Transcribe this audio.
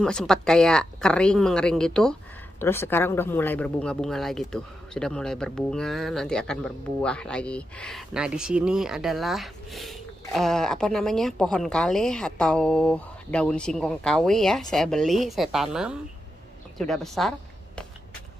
Sempat kayak kering, mengering gitu. Terus sekarang udah mulai berbunga-bunga lagi tuh. Sudah mulai berbunga, nanti akan berbuah lagi. Nah, di sini adalah apa namanya, pohon kale atau daun singkong KW ya. Saya beli, saya tanam, sudah besar.